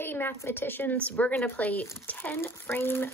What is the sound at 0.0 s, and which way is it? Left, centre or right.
A woman's voice, left.